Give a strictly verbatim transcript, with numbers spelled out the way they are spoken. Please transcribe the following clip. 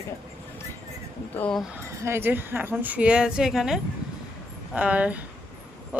তো এই যে এখন শুয়ে আছে এখানে। আর।